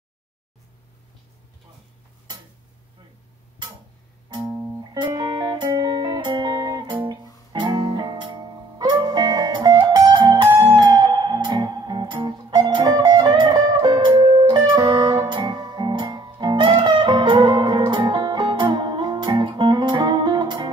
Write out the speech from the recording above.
(no speech)